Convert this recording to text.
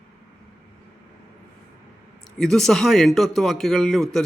ಇದು ಸಹ 8-10 ವಾಕ್ಯಗಳಲ್ಲಿ.